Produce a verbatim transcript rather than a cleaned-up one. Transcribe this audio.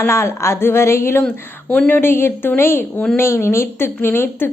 ஆனால் அதுவரையிலும் உன்னுடைய துணை உன்னை நினைத்து நினைத்து.